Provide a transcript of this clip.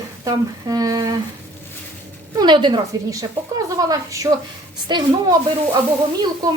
Там, ну, не один раз, вірніше, показувала, що стегно беру або гомілку.